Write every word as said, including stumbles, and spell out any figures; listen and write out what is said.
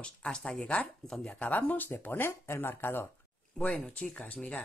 Hasta llegar donde acabamos de poner el marcador. Bueno, chicas, mirad.